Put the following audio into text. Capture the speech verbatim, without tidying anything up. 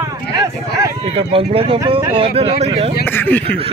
ఇక్కడ ಬಂದ್ಬಿಡೋಕಪ್ಪ. ಈಗ.